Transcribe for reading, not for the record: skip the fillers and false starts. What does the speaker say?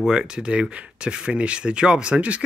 Work to do to finish the job. So I'm just